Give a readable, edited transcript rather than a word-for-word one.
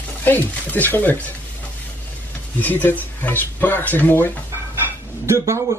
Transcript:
Hey, het is gelukt. Je ziet het, hij is prachtig mooi. De Bauer.